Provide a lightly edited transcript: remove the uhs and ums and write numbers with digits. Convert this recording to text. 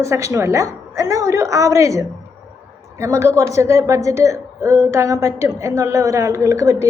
സെക്ഷനുമല്ല, എന്നാൽ ഒരു ആവറേജ് നമുക്ക് കുറച്ചൊക്കെ ബഡ്ജറ്റ് താങ്ങാൻ പറ്റും എന്നുള്ള ഒരാളുകൾക്ക് പറ്റിയ.